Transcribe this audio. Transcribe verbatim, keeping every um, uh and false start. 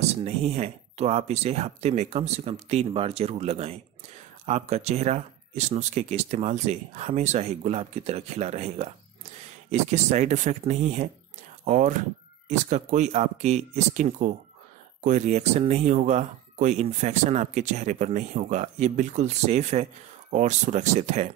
नहीं है तो आप इसे हफ्ते में कम से कम तीन बार ज़रूर लगाएं। आपका चेहरा इस नुस्खे के इस्तेमाल से हमेशा ही गुलाब की तरह खिला रहेगा। इसके साइड इफ़ेक्ट नहीं है और इसका कोई आपकी स्किन को कोई रिएक्शन नहीं होगा, कोई इन्फेक्शन आपके चेहरे पर नहीं होगा। ये बिल्कुल सेफ़ है और सुरक्षित है।